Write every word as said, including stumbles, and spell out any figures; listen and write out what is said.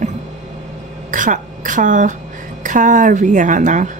Ka, Ka, Kariana.